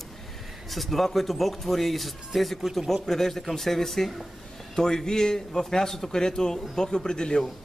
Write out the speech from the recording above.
С това, което Бог твори и с тези, които Бог привежда към себе си, то и вие в мястото, където Бог е определил.